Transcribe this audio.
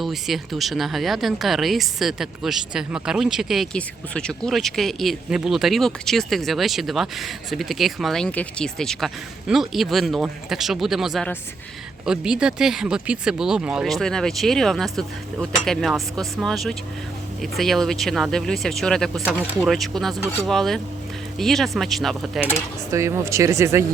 Соусі тушена говядинка, рис, також це макарончики якісь, кусочок курочки. І не було тарілок чистих, взяла ще два собі таких маленьких тістечка. Ну і вино. Так що будемо зараз обідати, бо піци було мало. Прийшли на вечерю, а в нас тут таке м'яско смажуть. І це яловичина. Дивлюся, вчора таку саму курочку нас готували. Їжа смачна в готелі. Стоїмо в черзі за